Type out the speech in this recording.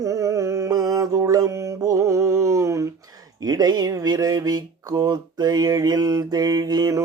மாதுளம்பூம் இடைவிரவி கோத்த எழில் தெழுகினோ.